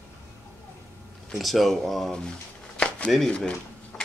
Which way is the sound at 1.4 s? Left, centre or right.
Centre.